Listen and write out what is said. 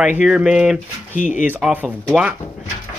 Right here, man, he is off of guap.